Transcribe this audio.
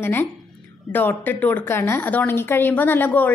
ഇങ്ങനെ ഡോട്ട് ഇട്ട് കൊടുക്കുകയാണ്. അത് ഉണങ്ങിക്കഴിയുമ്പോൾ നല്ല ഗോൾഡ്.